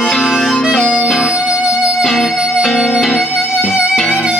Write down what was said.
(no speech)